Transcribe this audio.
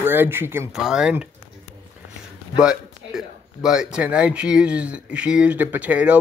Bread she can find. But tonight she used a potato.